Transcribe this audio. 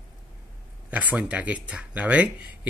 La fuente, aquí está, ¿la veis?